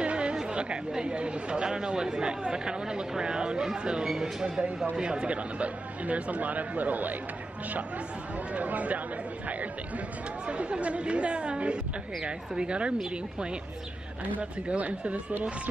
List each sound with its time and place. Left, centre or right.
0.0 s chatter: right
0.4 s speech: right
8.5 s speech: right
10.4 s speech: right
14.7 s speech: right